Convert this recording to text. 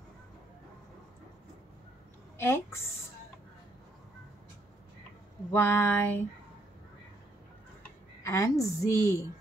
X, Y and Z.